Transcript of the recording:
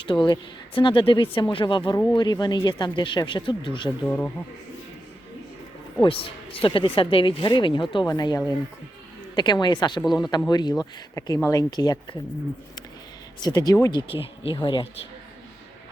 Коштували. Це треба дивитися, може, в Аврорі вони є там дешевше. Тут дуже дорого. Ось 159 гривень, готова на ялинку. Таке в моєї Саші було, воно там горіло, такий маленький, як світодіодики, і горять.